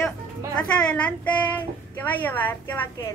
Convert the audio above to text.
Pase adelante. ¿Qué va a llevar? ¿Qué va a querer?